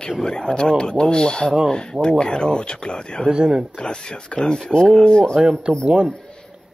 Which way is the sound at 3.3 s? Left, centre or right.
Right.